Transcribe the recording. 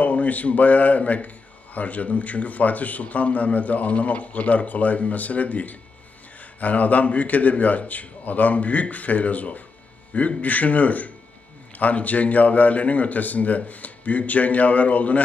Onun için bayağı emek harcadım. Çünkü Fatih Sultan Mehmet'i anlamak o kadar kolay bir mesele değil. Yani adam büyük edebiyatçı, adam büyük filozof, büyük düşünür. Hani cengaverliğinin ötesinde büyük cengaver olduğunu.